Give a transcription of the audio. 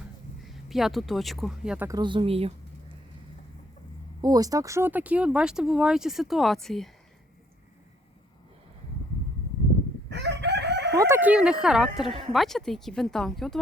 П'яту точку, я так розумію. Ось, так що такі, от, бачите, бувають і ситуації. Отакий в них характер. Бачите, які бентамки? От.